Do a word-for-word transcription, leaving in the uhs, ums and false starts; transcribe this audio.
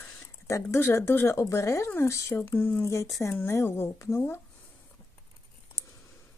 Так, дуже-дуже обережно, щоб яйце не лопнуло.